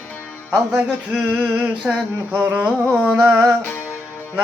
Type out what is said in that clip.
Al da götür sen korona.